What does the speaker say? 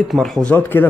ملحوظات كده.